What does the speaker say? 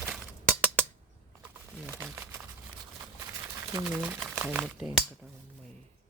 นี่ครับ ช่วงนี้ไข่มดแดงกำลังใหม่